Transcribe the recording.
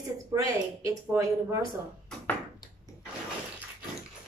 This is brake, it's for universal.